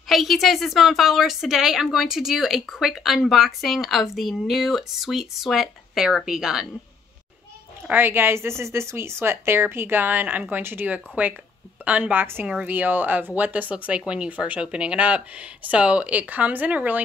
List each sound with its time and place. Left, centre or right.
0.1 s a woman's voice: centre
7.9 s speech: right
13.8 s speech: centre